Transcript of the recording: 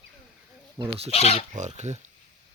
Burası çocuk parkı.